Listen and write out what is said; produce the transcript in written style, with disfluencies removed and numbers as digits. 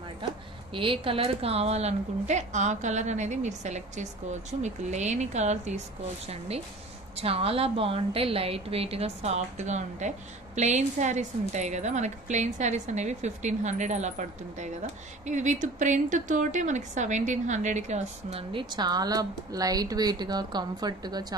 అనమాట. ఏ కలర్ కావాలనుకుంటే ఆ కలర్ అనేది మీరు సెలెక్ట్ చేసుకోవచ్చు. మీకు లేని కలర్ తీసుకోవచ్చు అండి. చాలా బాగుంటాయి, లైట్ వెయిట్గా సాఫ్ట్గా ఉంటాయి. ప్లెయిన్ శారీస్ ఉంటాయి కదా మనకి, ప్లెయిన్ శారీస్ అనేవి 1500 అలా పడుతుంటాయి కదా. ఇది విత్ ప్రింట్ తోటి మనకి 1700కే వస్తుందండి. చాలా లైట్ వెయిట్గా కంఫర్ట్గా.